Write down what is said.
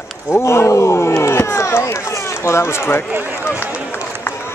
Ooh. Well, that was quick.